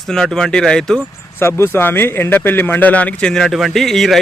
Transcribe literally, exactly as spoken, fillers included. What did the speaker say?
రైతు సబ్బుస్వామి, ఎండపల్లి మండలానికి చెందినటువంటి ఈ రైతు.